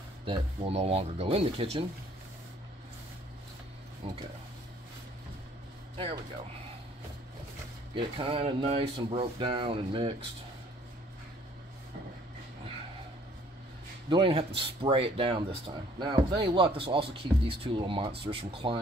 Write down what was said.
that will no longer go in the kitchen. Okay. There we go. Get it kind of nice and broke down and mixed. Don't even have to spray it down this time. Now, with any luck, this will also keep these two little monsters from climbing.